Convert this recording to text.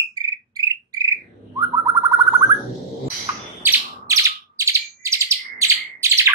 (no speech)